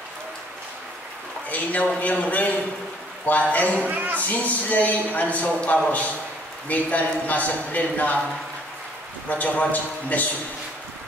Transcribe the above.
E inoukiong rehn pwe en sinsile ansou koaros, neitail masak lel nah rotorot mesu.